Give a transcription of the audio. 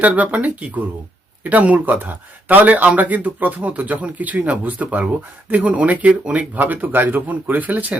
এটার ব্যাপার নিয়ে কী করব, এটা মূল কথা। তাহলে আমরা কিন্তু প্রথমত যখন কিছুই না বুঝতে পারবো, দেখুন অনেকের অনেকভাবে তো গাছ রোপণ করে ফেলেছেন।